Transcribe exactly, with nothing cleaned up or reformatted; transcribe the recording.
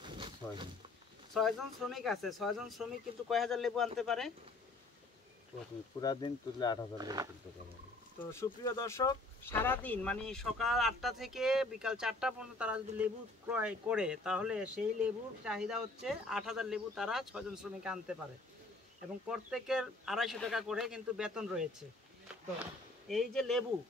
ছয়জন। ছয়জন শ্রমিক আছে। ছয়জন শ্রমিক কিন্তু কয় হাজার লেবু আনতে পারে? পুরা দিন তুললে আট হাজার লেবু তুলতে পারে। তো সুপ্রিয় দর্শক, সারাদিন মানে সকাল আটটা থেকে বিকাল চারটা পর্যন্ত তারা যদি লেবু ক্রয় করে তাহলে সেই লেবুর চাহিদা হচ্ছে আট হাজার লেবু তারা ছয়জন শ্রমিক আনতে পারে এবং প্রত্যেকের আড়াইশো টাকা করে কিন্তু বেতন রয়েছে। তো এই যে লেবু।